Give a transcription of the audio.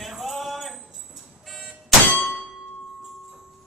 Stand by.